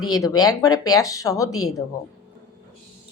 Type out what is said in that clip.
দিয়ে দেবো, একবারে পেঁয়াজ সহ দিয়ে দেবো।